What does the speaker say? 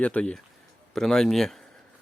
Є, то є. Принаймні.